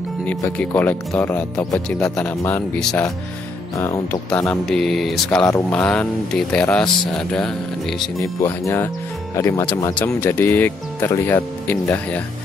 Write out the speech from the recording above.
Ini bagi kolektor atau pecinta tanaman bisa untuk tanam di skala rumahan, di teras ada. Di sini buahnya ada macam-macam, jadi terlihat indah ya.